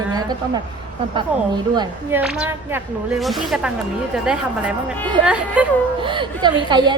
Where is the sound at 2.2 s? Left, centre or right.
Centre.